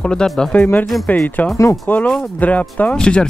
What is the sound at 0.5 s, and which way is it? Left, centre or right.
Speech, left.